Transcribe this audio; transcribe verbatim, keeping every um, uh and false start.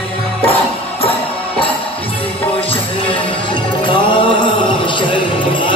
किसी को शर्म। शर्म।